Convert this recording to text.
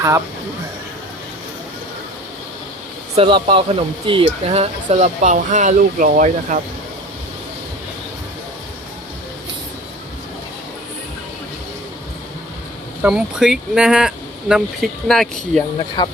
ครับ ซาลาเปาขนมจีบนะฮะซาลาเปา5ลูก100นะครับ น้ำพริกนะฮะน้ำพริกหน้าเขียงนะครับ